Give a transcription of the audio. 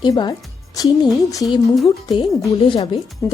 এবার চিনি যে মুহূর্তে গলে যাবে,